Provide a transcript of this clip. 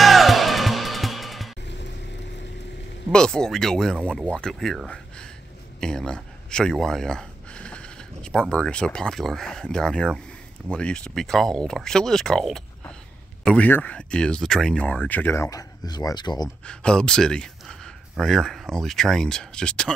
Before we go in, I wanted to walk up here and show you why Spartanburg is so popular down here, what it used to be called, or still is called. Over here is the train yard. Check it out. This is why it's called Hub City. Right here, all these trains. Just